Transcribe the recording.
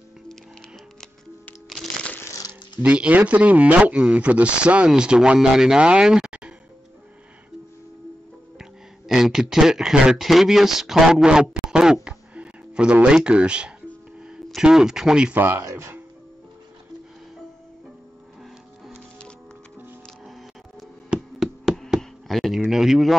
De'Anthony Melton for the Suns to 199. And Kentavious Caldwell-Pope for the Lakers, 2 of 25. I didn't even know he was